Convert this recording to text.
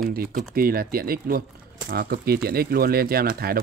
Thì cực kỳ là tiện ích luôn. Cực kỳ tiện ích luôn, lên cho em là thải độc.